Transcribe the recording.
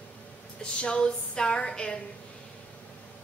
Shows start and